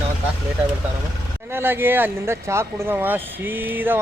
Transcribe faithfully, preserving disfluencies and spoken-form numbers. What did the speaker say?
ಒಂದು ತಾಸು late ಆಗಿಬಿಡ್ತಾನ. Final ಆಗಿ ಅಲ್ಲಿಂದ ಚಾ ಕುಡ್ದವ ಸೀದಾ.